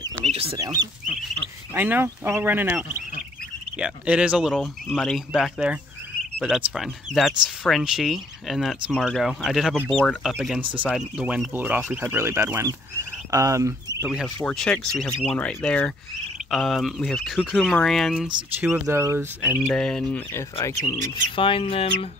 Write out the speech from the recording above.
Let me just sit down. I know, all running out. Yeah, it is a little muddy back there, but that's fine. That's Frenchie, and that's Margot. I did have a board up against the side. The wind blew it off. We've had really bad wind. But we have four chicks. We have one right there. We have cuckoo Marans, two of those, and then if I can find them,